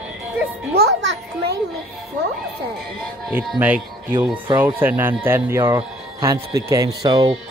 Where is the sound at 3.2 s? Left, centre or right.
Centre.